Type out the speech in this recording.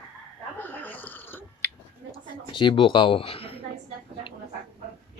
Si Bukaw.